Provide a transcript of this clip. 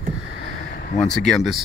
Once again, this